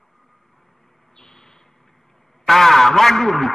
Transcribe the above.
တႃႇဝလုမ်ႇ